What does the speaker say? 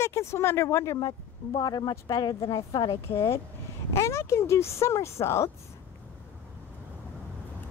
I can swim under water much better than I thought I could. And I can do somersaults.